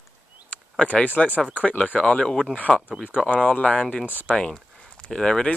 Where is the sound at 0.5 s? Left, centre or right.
Left.